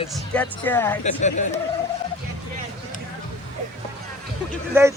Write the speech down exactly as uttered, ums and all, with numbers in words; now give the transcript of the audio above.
Catch catch. लय.